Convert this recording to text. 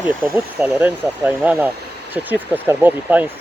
Powództwa Lorenza Freimana przeciwko Skarbowi Państwa.